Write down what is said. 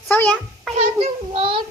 So yeah, bye.